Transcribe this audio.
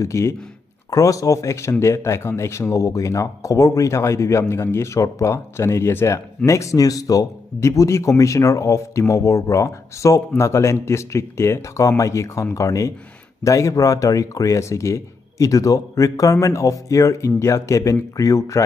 Ki course of action de taikhan action lobo koina khobor kuri thaka etu bi apni khan ke short pra janai di ase. Next news to Deputy Commissioner of Dimapur pra sob Nagaland district te thaka maiki khan karne tai pra tarik kuri ase ki etu to requirement of Air India cabin crew.